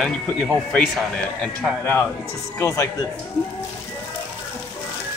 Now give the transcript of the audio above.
And you put your whole face on it and try it out. It just goes like this.